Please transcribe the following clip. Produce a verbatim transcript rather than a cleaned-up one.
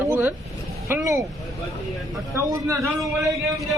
છન્નું, ચૌદ ને છન્નું મળે કેમ છે?